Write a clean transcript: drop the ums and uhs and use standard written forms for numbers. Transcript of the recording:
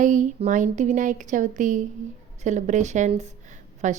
మా ఇంటి Vinayaka Chavithi celebrations. First.